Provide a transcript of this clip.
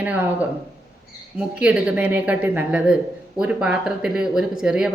മുക്കിയെടുക്കുന്നതിനെക്കാട്ടി നല്ലത് ഒരു പാത്രത്തിൽ, ഒരു ചെറിയ.